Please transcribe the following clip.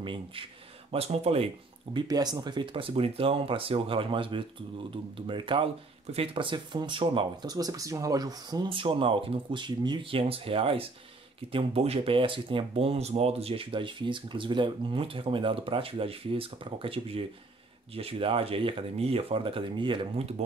Mas como eu falei, o Bip S não foi feito para ser bonitão, para ser o relógio mais bonito do mercado, foi feito para ser funcional. Então se você precisa de um relógio funcional que não custe R$ 1.500, que tenha um bom GPS, que tenha bons modos de atividade física, inclusive ele é muito recomendado para atividade física, para qualquer tipo de atividade aí, academia, fora da academia, ele é muito bom.